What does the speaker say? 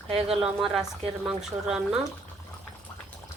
হয়ে গেল আমার আজকের মাংস রান্না।